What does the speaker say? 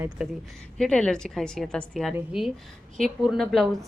नाहीत कधी. ही टेलरची खासियत असते. आणि ही ही पूर्ण ब्लाऊज.